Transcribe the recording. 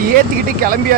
ஏற்றிக்கிட்டு கிளம்பியாச்சு.